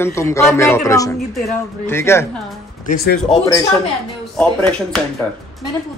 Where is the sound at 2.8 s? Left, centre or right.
Left.